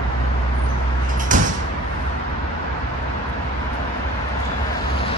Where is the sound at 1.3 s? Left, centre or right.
Right.